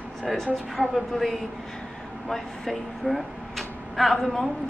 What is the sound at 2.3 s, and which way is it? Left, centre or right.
Speech, centre.